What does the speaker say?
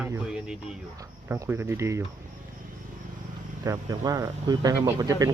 นั่งคุยกันดีๆอยู่ นั่งคุยกันดีๆอยู่ แต่อย่างว่าคุยไปกันบอกมันจะเป็น